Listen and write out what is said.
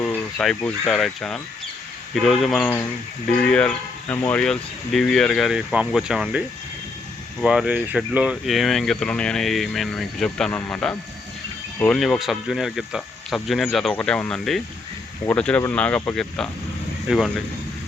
Sai Poojitha right channel. ఈరోజు మనం DVR memorials DVR గారి ఫామ్కి వచ్చామండి. వారి షెడ్లో ఏమేమి గిత్తలు ఉన్నాయని నేను మీకు చెప్తాను అనమాట. ఓన్లీ ఒక సబ్ జూనియర్ గిత్త, సబ్ జూనియర్ జత ఒకటే ఉందండి. ఒకటి వచ్చేటప్పుడు నాగప్ప గిత్త, ఇదిగోండి.